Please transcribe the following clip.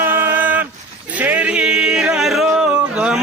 శరీర రోగ.